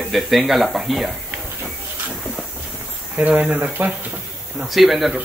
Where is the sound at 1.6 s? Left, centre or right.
Centre.